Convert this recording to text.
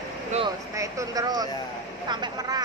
Loh, stay tune terus Ya. Sampai Merak.